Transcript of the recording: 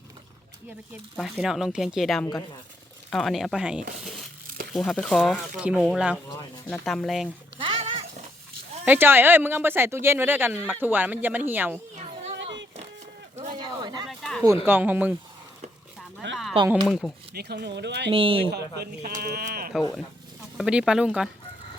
ไปพี่น้องลงเทียงเจดำก่อน เอาอันนี้เอาไปให้ กูหาไปขอขี้หมูเรา เราตำแรง เฮ้ยจอยเอ้ยมึงเอาไปใส่ตู้เย็นไว้ด้วยกันหมักถั่วมันจะมันเหี่ยว ผุ่นกองของมึง 300 บาท กองของมึงผู้ มีของหนูด้วย มี ขอบคุณค่ะ โถนเอาไปดีปลาลุงก่อน